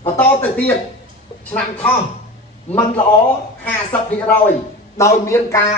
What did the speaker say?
បន្តទៅទៀតឆ្នាំថោះមិនល្អ50%ដោយមានការ។